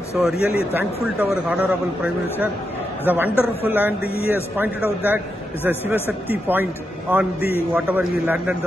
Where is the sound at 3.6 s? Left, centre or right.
Centre.